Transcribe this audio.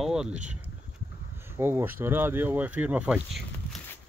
Odlično. Ovo što radi, ovo je firma Fajić.